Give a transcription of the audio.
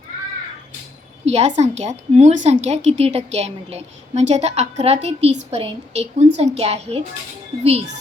या संख्यात मूळ संख्या किती टक्के आहे म्हटले, म्हणजे आता 11 ते 30पर्यंत एकूण संख्या आहेत 20.